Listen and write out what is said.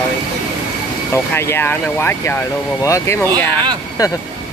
Tuột hai da nó quá trời luôn mà bữa kiếm không ra.